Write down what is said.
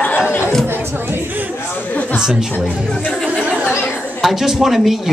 Essentially. I just want to meet you.